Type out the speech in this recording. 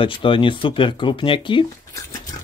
Что они супер крупняки.